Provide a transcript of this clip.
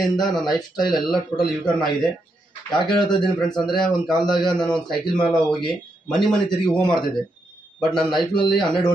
ನನ್ನ life style ಎಲ್ಲ total U-turn ಆಗಿದೆ. ಯಾಕೆ ಹೇಳ್ತಾ ಇದ್ದೀನಿ ಫ್ರೆಂಡ್ಸ್ ಅಂದರೆ, ಒಂದು ಕಾಲದಾಗ ನಾನು ಒಂದು ಸೈಕಲ್ ಮೇಲೆ ಹೋಗಿ ಮನೆ ಮನೆ ತಿರುಗಿ ಹೂವು ಮಾರ್ತಿದ್ದೆ. ಬಟ್ ನನ್ನ ಲೈಫ್ನಲ್ಲಿ 12.